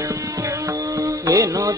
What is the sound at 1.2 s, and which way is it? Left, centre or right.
Music, right.